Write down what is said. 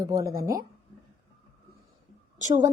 അതുപോലെ തന്നെ ചുവന്ന.